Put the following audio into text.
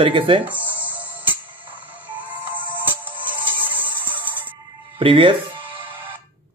तरीके से प्रीवियस।